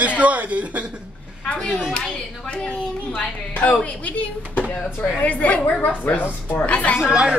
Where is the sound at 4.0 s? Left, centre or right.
Left.